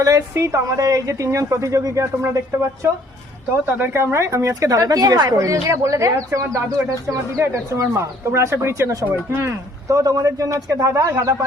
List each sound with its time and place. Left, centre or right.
0.0 s a woman's voice: right
3.7 s a woman's voice: right